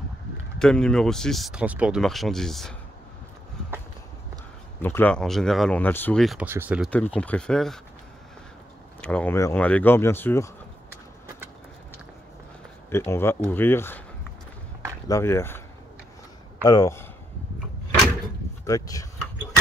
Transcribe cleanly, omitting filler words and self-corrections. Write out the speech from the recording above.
Thème numéro 6, transport de marchandises. Donc là, en général, on a le sourire parce que c'est le thème qu'on préfère. Alors on a les gants, bien sûr. Et on va ouvrir l'arrière. Alors, tac.